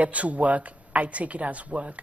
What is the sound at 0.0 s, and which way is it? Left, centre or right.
A woman's voice, right.